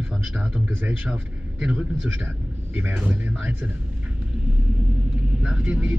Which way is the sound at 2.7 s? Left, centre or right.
Right.